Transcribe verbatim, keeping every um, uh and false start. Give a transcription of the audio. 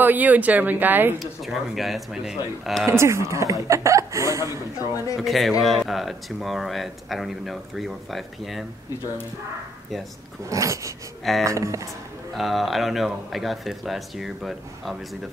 About you, German guy? German guy, that's my name. Like, Uh, I don't like it. I like having control. Okay, well, uh, tomorrow at, I don't even know, three or five P M He's German. Yes, cool. And uh, I don't know, I got fifth last year, but obviously the